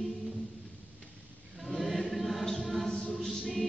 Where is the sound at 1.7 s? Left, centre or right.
Centre.